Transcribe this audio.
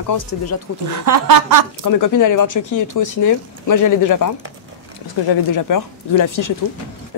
Ans, c'était déjà trop tôt. Quand mes copines allaient voir Chucky et tout au ciné, moi j'y allais déjà pas, parce que j'avais déjà peur de l'affiche et tout.